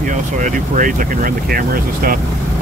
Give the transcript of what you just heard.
You know, so I do parades, I can run the cameras and stuff.